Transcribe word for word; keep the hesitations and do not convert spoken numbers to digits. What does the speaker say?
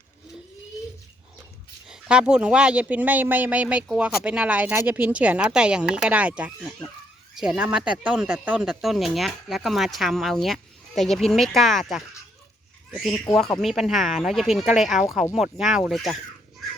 ถ้าพูดถึงว่ายายพินไม่ไม่ไม่ไม่กลัวเขาเป็นอะไรนะยายพินเฉือนเอาแต่อย่างนี้ก็ได้จ้ะเนี่ยเนี่ยเฉือนเอามาแต่ต้นแต่ต้นแต่ต้นอย่างเงี้ย แล้วก็มาชำเอาเงี้ย แต่ยายพินไม่กล้าจ้ะ ยายพินกลัวเขามีปัญหาเนาะยายพินก็เลยเอาเขาหมดเง่าเลยจ้ะ